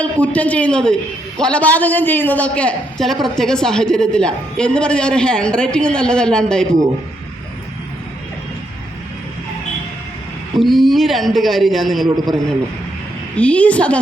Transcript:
കുറ്റം ചെയ്യുന്നത്, കൊലപാതകം ചെയ്യുന്നതൊക്കെ ചില പ്രത്യേക സാഹചര്യത്തിലാണ് എന്ന് പറഞ്ഞാൽ അവരുടെ ഹാൻഡ് റൈറ്റിംഗ് നല്ലതല്ലാണ്ടായി പോവോ? കുഞ്ഞ് രണ്ട് കാര്യം ഞാൻ നിങ്ങളോട് പറഞ്ഞുള്ളൂ. ഈ.